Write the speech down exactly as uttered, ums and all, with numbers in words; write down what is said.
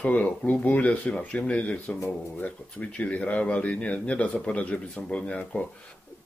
Klubu, kde si ma všimli, kde so mnou ako cvičili, hrávali. Nie, nedá sa povedať, že by som bol nejako